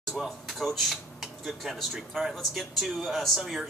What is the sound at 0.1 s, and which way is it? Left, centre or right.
Speech, centre.